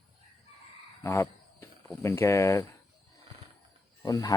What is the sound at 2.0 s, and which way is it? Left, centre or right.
Speech, centre.